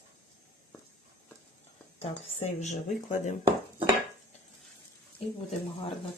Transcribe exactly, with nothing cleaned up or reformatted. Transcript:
Так, все вже викладемо і будемо гарно.